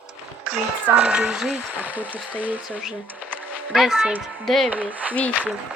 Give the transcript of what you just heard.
Він сам біжить, а хоч остається вже 10, 9, 8.